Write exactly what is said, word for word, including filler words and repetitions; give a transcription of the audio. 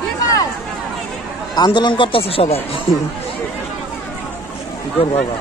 আন্দোলন করতেছে সবাই। কি করবো বাবা।